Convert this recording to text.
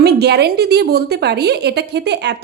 আমি গ্যারেন্টি দিয়ে বলতে পারি এটা খেতে এত